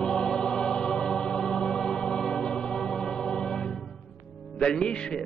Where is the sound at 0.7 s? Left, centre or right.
Centre.